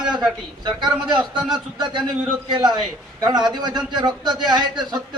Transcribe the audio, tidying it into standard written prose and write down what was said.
समाजासाठी सरकारमध्ये असताना सुद्धा त्यांनी विरोध केला आहे, कारण आदिवासींचे रक्त जे आहे ते सत्य.